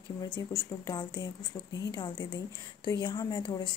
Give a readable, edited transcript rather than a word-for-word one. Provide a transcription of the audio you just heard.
की मर्ज़ी, कुछ लोग डालते हैं, कुछ लोग नहीं डालते दही। तो यहाँ मैं थोड़े से।